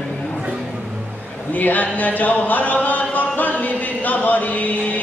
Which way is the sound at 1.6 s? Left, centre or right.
Left.